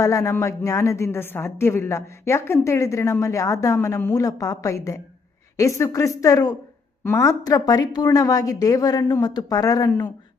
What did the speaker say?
ನಮ್ಮ ಜ್ಞಾನದಿಂದ ಸಾಧ್ಯವಿಲ್ಲ. ಯಾಕಂತೇಳಿದರೆ ನಮ್ಮಲ್ಲಿ ಆದಾಮನ ಮೂಲ ಪಾಪ ಇದೆ. ಯೇಸು ಕ್ರಿಸ್ತರು ಮಾತ್ರ ಪರಿಪೂರ್ಣವಾಗಿ ದೇವರನ್ನು ಮತ್ತು ಪರರನ್ನು.